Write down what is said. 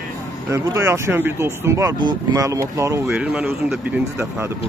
Burada yaşayan bir dostum var, bu məlumatları o verir. Mən özüm də birinci dəfədir.